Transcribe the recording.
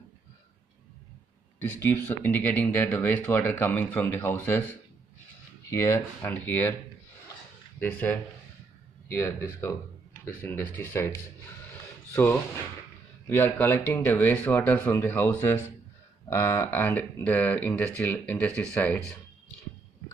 These tubes indicating that the wastewater coming from the houses here and here, this here, this go, this industry sites. So we are collecting the wastewater from the houses and the industry sites.